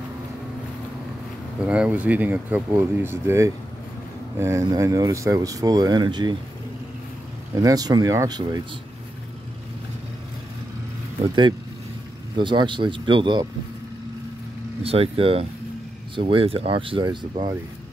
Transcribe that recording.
But I was eating a couple of these a day, and I noticed I was full of energy. And that's from the oxalates. But those oxalates build up. It's like it's a way to oxidize the body.